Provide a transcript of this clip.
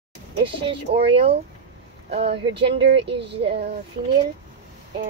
This is Oreo. Her gender is female.